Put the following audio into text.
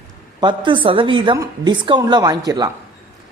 10% டிஸ்கவுண்ட்டில் வாங்கிக்கலாம்.